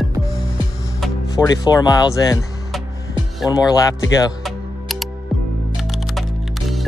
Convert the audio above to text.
44 miles in, one more lap to go.